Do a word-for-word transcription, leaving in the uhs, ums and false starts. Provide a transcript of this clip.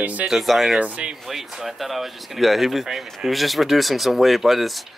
You said designer. You save weight, so I thought I was just gonna Yeah, he was he was just reducing some weight, but I just.